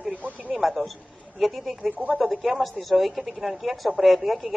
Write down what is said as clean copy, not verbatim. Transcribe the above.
Σωτηρικού κινήματος. Γιατί διεκδικούμε το δικαίωμα στη ζωή και την κοινωνική αξιοπρέπεια και.